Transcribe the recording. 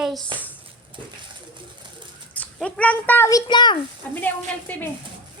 Guys. Wait lang ta, wait lang. Abi na yung milk tea, be.